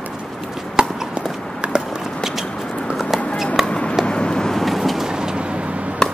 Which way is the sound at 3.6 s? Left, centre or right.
Left.